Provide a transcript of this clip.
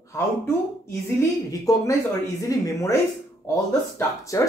How to easily recognize or easily memorize all the structures.